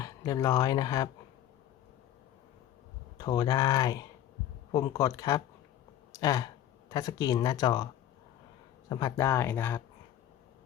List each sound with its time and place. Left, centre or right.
0.0 s speech: centre
3.2 s speech: centre
8.9 s speech: centre